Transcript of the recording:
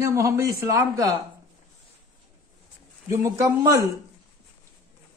मोहम्मद इस्लाम का जो मुकम्मल।